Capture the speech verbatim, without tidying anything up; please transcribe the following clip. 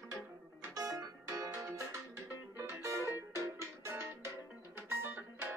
(no speech)